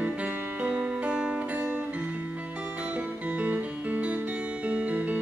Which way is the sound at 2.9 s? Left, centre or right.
Right.